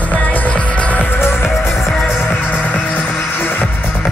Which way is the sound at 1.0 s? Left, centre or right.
Left.